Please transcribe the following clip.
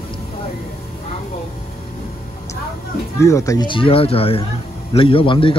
呢個地址咧就係你如果揾呢間。